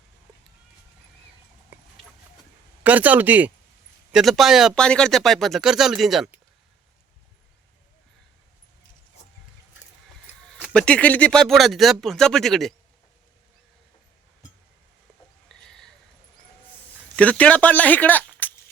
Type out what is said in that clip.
कर चालू ती, त्यातलं पाणी काढ त्या पाईपमधलं, कर चालू ती इंजन. मग तिकडली ती पाईप उडा, जपल तिकडे. तिथं तिडा पडला इकडं.